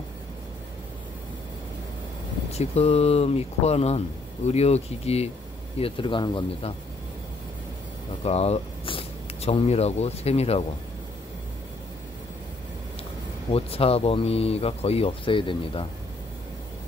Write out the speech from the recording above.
지금 이 코어는 의료기기에 들어가는 겁니다. 아까 정밀하고 세밀하고 오차 범위가 거의 없어야 됩니다.